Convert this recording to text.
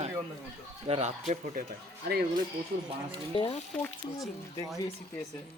রাত্রে ফোটে তাই। আরে এগুলো প্রচুর বাঁশ, প্রচুর দেখবি শীতে এসে।